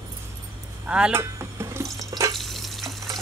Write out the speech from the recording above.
ఆలు.